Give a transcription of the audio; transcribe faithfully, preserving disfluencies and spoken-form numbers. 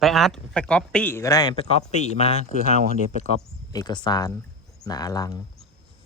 ไปอัดไปก๊อปปี้ก็ได้ ไปก๊อปปี้มา คือเฮาหั้นเดะไปก๊อปเอกสารหน้าหลัง